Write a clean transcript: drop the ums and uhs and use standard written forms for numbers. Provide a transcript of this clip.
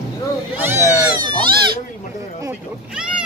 அந்த பாம்பு இரவில் மட்டுமே வசிக்கும்.